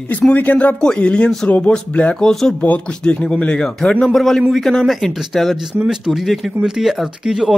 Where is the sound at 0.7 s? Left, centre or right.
Centre.